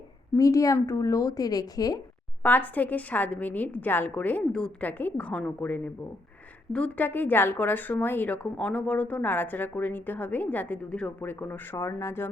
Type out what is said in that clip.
Medium to লোতে রেখে 5 থেকে 7 মিনিট জাল করে দুধটাকে ঘন করে নেব। দুধটাকে জাল করার সময় এরকম অনবরত নাড়াচাড়া করে নিতে হবে যাতে দুধের ওপরে কোনো সর না জমে।